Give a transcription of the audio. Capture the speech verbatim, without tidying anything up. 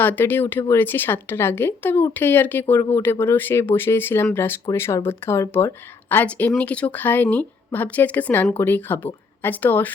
তাড়াতাড়ি উঠে পড়েছি সাতটার আগে। তবে উঠেই আর কি করবো, উঠে পড়েও সে বসেইছিলাম ব্রাশ করে শরবত খাওয়ার পর। আজ এমনি কিছু খাইনি, ভাবছি আজকে স্নান করেই খাবো। আজ তো।